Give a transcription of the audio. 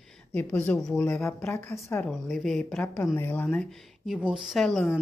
Depois eu vou levar pra caçarola, levei aí pra panela, né? E vou selando.